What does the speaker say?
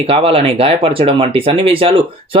కావాలని గాయపరచడం వంటి సన్నివేశాలు.